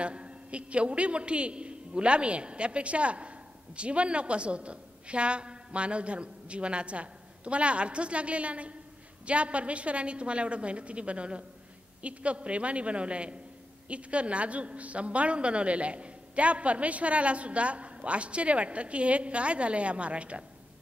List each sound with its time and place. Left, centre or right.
0.0 s a woman's voice: right